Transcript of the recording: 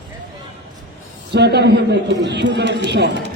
জয়টা হয়ে একটি সুন্দর একটি শট।